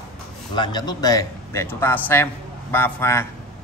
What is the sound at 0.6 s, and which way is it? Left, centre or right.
A man's voice, centre.